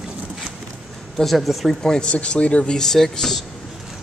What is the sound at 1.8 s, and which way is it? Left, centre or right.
Speech, centre.